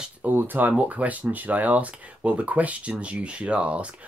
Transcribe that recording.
All the time, what questions should I ask? Well, the questions you should ask